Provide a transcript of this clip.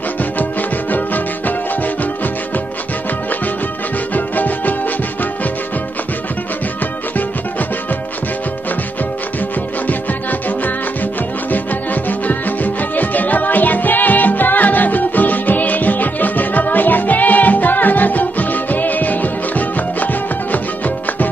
Pero me ha pagado mal, pero me ha pagado mal. Así es que lo voy a hacer, todo sufriré. Así es que lo voy a hacer, todo sufriré.